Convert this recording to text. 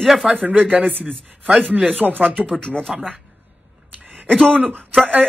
Ɛyɛ 500 Ghana cedis, 5 million, so ɔmfa nto petrol no ɔmfa mmra. Nti ɔno fra.